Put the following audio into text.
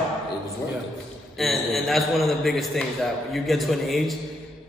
It was worth it. And that's one of the biggest things, that you get to an age.